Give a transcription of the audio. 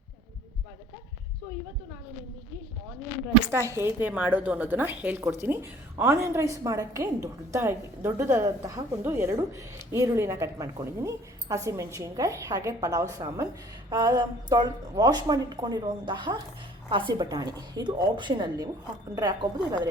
ಸ್ವಾಗತ. ಸೊ ಇವತ್ತು ನಾನು ನಿಮಗೆ ಆನಿಯನ್ ರೈಸ್ನ ಹೇಗೆ ಮಾಡೋದು ಅನ್ನೋದನ್ನು ಹೇಳ್ಕೊಡ್ತೀನಿ. ಆನಿಯನ್ ರೈಸ್ ಮಾಡೋಕ್ಕೆ ದೊಡ್ಡದಾದಂತಹ ಒಂದು ಎರಡು ಈರುಳ್ಳಿನ ಕಟ್ ಮಾಡ್ಕೊಂಡಿದ್ದೀನಿ, ಹಸಿಮೆಣ್ಸಿನ್ಕಾಯಿ, ಹಾಗೆ ಪಲಾವ್ ಸಾಮಾನು, ವಾಶ್ ಮಾಡಿಟ್ಕೊಂಡಿರುವಂತಹ ಹಸಿ ಬಟಾಣಿ. ಇದು ಆಪ್ಷನಲ್ಲಿ, ನೀವು ಹಾಕೊಂಡ್ರೆ ಹಾಕೋಬೋದು, ಇಲ್ಲಾಂದರೆ.